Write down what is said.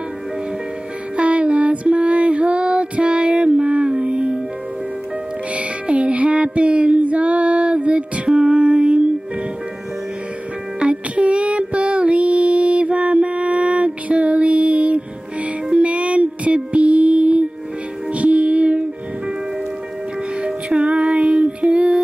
I lost my whole entire mind. It happens all the time. I can't believe I'm actually meant to be here, trying to.